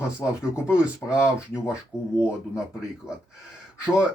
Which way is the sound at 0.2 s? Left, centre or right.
Left.